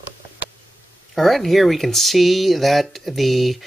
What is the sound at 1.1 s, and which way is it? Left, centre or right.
Speech, centre.